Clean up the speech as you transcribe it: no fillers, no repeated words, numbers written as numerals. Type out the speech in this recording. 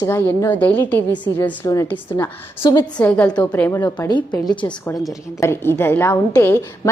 ఎన్నో daily TV serials లో నటిస్తున్న సుమిత్ సేగల్తో ప్రేమలో పడి పెళ్లి చేసుకోవడం జరిగింది. మరి ఇది ఇలా ఉంటే.